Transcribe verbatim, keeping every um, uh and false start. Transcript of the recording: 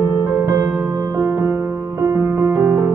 (no speech)